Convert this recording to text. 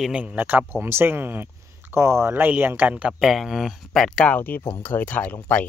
41นะครับผมซึ่งก็ไล่เรียงกันกับแปลง 89 ที่ผมเคยถ่ายลงไป